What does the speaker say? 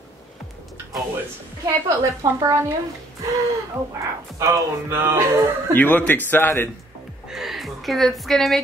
Always. Can I put lip plumper on you? Oh, wow. Oh, no. You looked excited. Because it's gonna make